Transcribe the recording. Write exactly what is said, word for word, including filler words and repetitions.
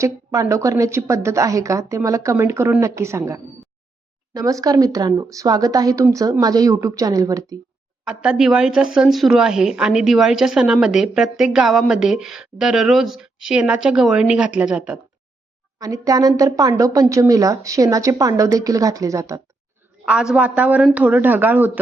पांडव करण्याची पद्धत आहे का ते मला कमेंट करून नक्की सांगा. नमस्कार मित्रांनो, स्वागत आहे तुमचं माझ्या यूट्यूब चॅनलवरती. आता दिवाळीचा सण सुरू आहे आणि दिवाळीच्या सणामध्ये प्रत्येक गावामध्ये दररोज शेणाच्या गवळणी घातल्या जातात आणि त्यानंतर पांडव पंचमीला शेणाचे पांडव देखील घातले जातात. आज वातावरण थोडं ढगाळ होतं.